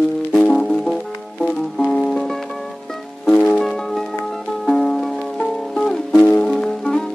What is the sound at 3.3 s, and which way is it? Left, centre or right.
Music, centre.